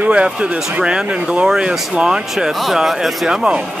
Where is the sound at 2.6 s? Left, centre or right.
Centre.